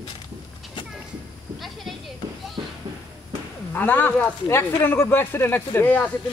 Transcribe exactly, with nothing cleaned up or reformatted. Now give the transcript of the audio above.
না, অ্যাক্সিডেন্ট করবো, accident accident.